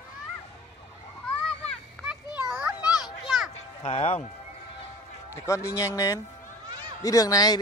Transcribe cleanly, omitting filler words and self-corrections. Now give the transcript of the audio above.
Phải không? Thì con đi nhanh lên. Đi đường này.